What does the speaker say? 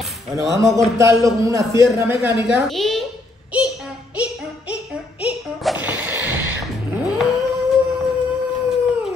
Bueno, vamos a cortarlo con una sierra mecánica.